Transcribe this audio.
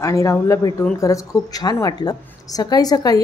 आणि राहुलला भेटून खरंच खूप छान वाटलं. सकाळी सकाळी.